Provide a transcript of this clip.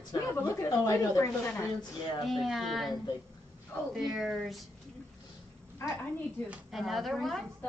Yeah, but look at the Oh, I know, the prints in it. footprints, yeah. And they There's I need to bring another one? some stuff.